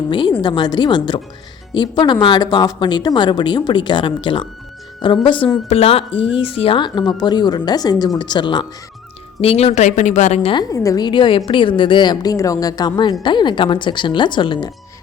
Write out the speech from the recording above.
இந்த மாதிரி வந்துடும். இப்போ நம்ம அடுப்பை ஆஃப் பண்ணிவிட்டு மறுபடியும் பிடிக்க ஆரம்பிக்கலாம். ரொம்ப சிம்பிளாக ஈஸியாக நம்ம பொரி உருண்டை செஞ்சு முடிச்சிடலாம். நீங்களும் ட்ரை பண்ணி பாருங்கள். இந்த வீடியோ எப்படி இருந்தது அப்படிங்கிற உங்கள் கமெண்ட்டை எனக்கு கமெண்ட் செக்ஷனில் சொல்லுங்கள்.